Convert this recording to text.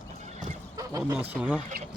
Ondan sonra.